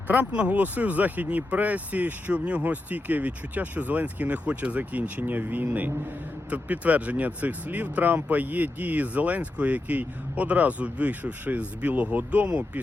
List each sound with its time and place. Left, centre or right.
0.3 s speech: centre